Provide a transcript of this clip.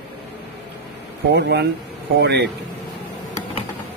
4148.